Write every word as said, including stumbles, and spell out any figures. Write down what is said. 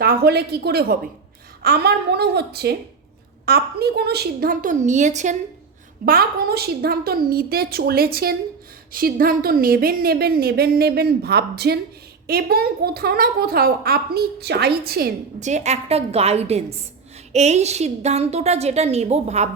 তাহলে কি করে হবে? আমার মনে হচ্ছে আপনি কোনো সিদ্ধান্ত নিয়েছেন বা কোনো সিদ্ধান্ত নিতে চলেছেন, সিদ্ধান্ত নেবেন নেবেন নেবেন নেবেন ভাবছেন এবং কোথাও না কোথাও আপনি চাইছেন যে একটা গাইডেন্স, এই সিদ্ধান্তটা যেটা নেব ভাব।